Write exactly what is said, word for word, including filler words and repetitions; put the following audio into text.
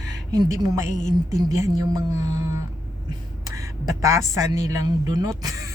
Hindi mo maiintindihan yung mga batasan nilang dunot.